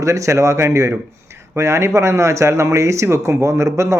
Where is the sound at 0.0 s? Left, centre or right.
Right.